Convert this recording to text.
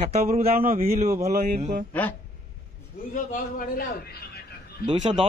ଛାତ ଉପରକୁ ଯାଉନ, ହିଲ୍ ଭଲ ହିଲ୍। 210। 210।